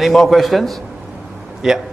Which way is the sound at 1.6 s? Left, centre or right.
Centre.